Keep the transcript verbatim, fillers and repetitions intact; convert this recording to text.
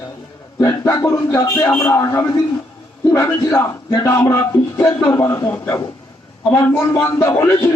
চেষ্টা করুন যাতে আমরা আগামী দিন কি ভেবেছিলাম যেটা আমরা বিশ্বের দরবারে পৌঁছাবো। আমার মূল বান্দা বলেছিল।